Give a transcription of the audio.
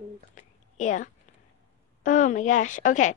Yeah. Oh my gosh. Okay.